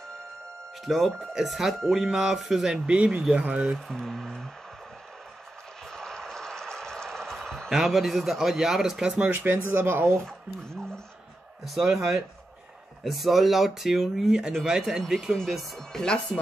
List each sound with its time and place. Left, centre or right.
0.8 s speech: centre
3.7 s speech: centre
5.9 s vehicle: centre
7.7 s speech: centre
9.3 s speech: right
11.6 s speech: centre
15.9 s speech: centre